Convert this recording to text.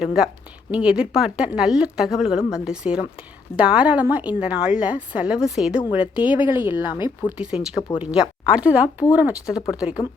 நீங்கள் எதிர்பார்த்த நல்ல தகவல்களும் வந்து சேரும். தாராளமாக இந்த நாளில் செலவு செய்து உங்களோட தேவைகளை எல்லாமே பூர்த்தி செஞ்சுக்க போகிறீங்க. அடுத்ததாக பூரம் நட்சத்திரத்தை பொறுத்த வரைக்கும்.